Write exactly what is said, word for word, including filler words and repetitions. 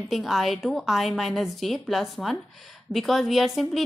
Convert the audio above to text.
I to I minus j plus one, because we are simply